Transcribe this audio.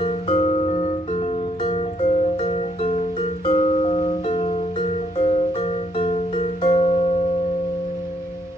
(no speech)